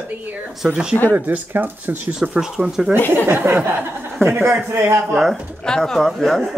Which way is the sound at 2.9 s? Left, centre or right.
Left.